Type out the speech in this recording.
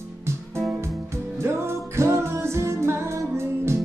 No colors in my.